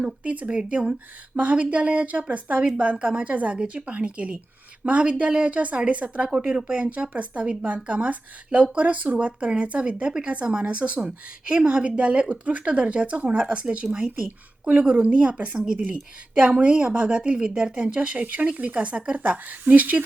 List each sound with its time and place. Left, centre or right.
0.3 s speech: right
15.8 s speech: right